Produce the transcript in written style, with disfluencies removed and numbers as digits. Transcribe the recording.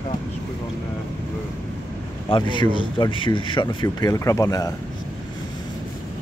Squid on there. I've just used shotting a few peeler crab on there.